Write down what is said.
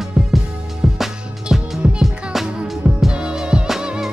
Evening comes.